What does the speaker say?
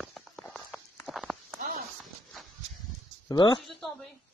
Ah! Ça va? Je suis juste tombée.